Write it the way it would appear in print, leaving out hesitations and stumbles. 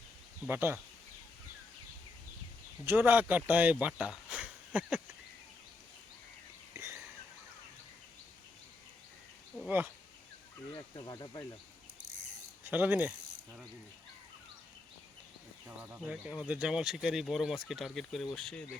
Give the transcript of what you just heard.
বাটা জোড়া কাটায় বাটা। বাহ, এই একটা বাটা পাইলাম সারাদিনে। সারাদিনে একটা বাটা। যাক, আমাদের জামাল শিকারি বড় মাছকে টার্গেট করে বসছে।